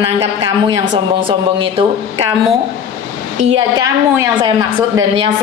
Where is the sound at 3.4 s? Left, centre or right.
Centre.